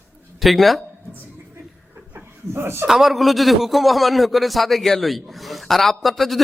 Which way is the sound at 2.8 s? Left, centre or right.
Centre.